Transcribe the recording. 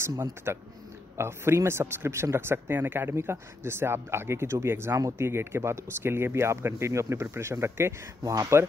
Month तक free में subscription रख सकते हैं अनअकैडमी का, जिससे आप आगे की जो भी एग्ज़ाम होती है गेट के बाद उसके लिए भी आप कंटिन्यू अपनी प्रिपरेशन रख के वहाँ पर।